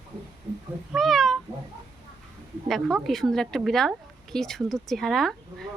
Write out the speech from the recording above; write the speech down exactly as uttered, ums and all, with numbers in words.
দেখো কি সুন্দর একটা বিড়াল, কি সুন্দর চেহারা।